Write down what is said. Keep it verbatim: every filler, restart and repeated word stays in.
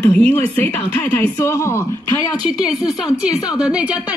都因为水岛太太说吼，她要去电视上介绍的那家蛋。